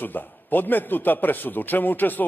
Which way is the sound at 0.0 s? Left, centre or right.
Left.